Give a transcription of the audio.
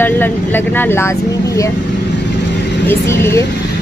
डर लगना लाजमी भी है, इसीलिए।